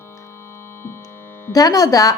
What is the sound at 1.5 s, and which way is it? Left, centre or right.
Speech, left.